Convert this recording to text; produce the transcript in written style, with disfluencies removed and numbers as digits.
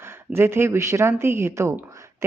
जेथे विश्रांती घेतो.